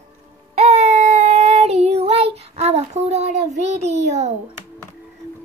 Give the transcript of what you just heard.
Anyway, I'ma put on a video.